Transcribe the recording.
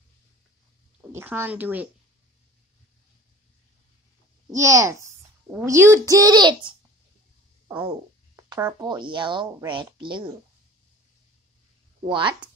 You can't do it. Yes, you did it! Oh, purple, yellow, red, blue. What?